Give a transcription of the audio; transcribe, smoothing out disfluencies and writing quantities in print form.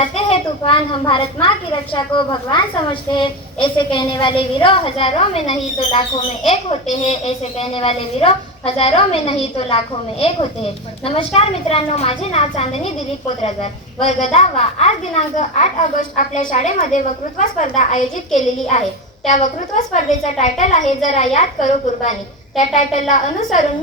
आते हैं तूफान, हम भारत माँ की रक्षा को भगवान समझते हैं। ऐसे कहने वाले वीरों हजारों में नहीं तो लाखों में एक होते हैं। ऐसे कहने वाले वीरों हजारों में नहीं तो लाखों में एक होते हैं। नमस्कार मित्रांनो, माझे नाव चांदनी दिलीप पोतराजवार, वर्ग 10वा. आज दिनांक 8 ऑगस्ट आपल्या शाळेमध्ये वक्तृत्व स्पर्धा आयोजित केलेली आहे. त्या वक्तृत्व स्पर्धेचा टायटल आहे "जरा याद करो कुर्बानी". त्या टायटलला अनुसरून.